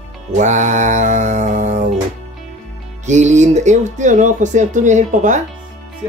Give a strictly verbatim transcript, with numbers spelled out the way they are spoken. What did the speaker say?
¡Wow! ¡Qué lindo! ¿Es usted o no, José Antonio? ¿Es el papá?